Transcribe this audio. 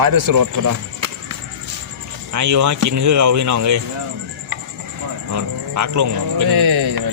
ายด้วยสุรสพุ่นเนาะ หาอยู่หากินคือเอาพี่น้องเอ้ย เอาปักลงเป็น เอ้ย.